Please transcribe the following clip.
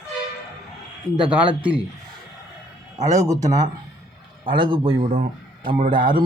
இந்த காலத்தில் அலகு குத்துனா அழகு போய்விடும். நம்மளுடைய அருமை.